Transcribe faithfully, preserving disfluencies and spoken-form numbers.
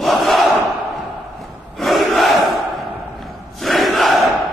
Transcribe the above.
Vatan! Ölmez! Şehitler!